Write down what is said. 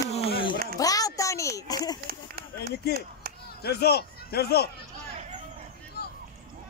Браво, Тони! Ей, Ники! Терзо! Терзо!